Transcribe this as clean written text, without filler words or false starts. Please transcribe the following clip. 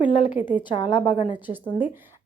పిల్లలకైతే చాలా బాగా నచ్చేస్తుంది.